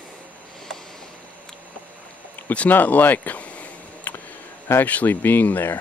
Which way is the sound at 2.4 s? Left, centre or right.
Left.